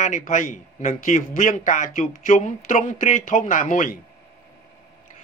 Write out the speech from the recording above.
និភ័យ និងជៀសវាងការជួបជុំទ្រង់ទ្រាយធំណាមួយ។